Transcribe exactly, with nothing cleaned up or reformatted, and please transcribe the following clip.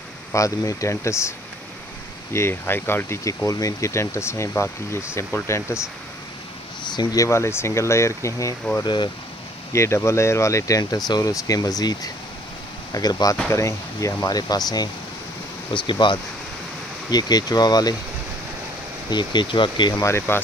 बाद में टेंटस, ये हाई क्वालिटी के कोलमैन के टेंटस हैं। बाकी ये सिंपल टेंटस, ये वाले सिंगल लेयर के हैं और ये डबल लेयर वाले टेंटस। और उसके मज़ीद अगर बात करें ये हमारे पास हैं। उसके बाद ये केचुआ वाले, ये केचुआ के हमारे पास।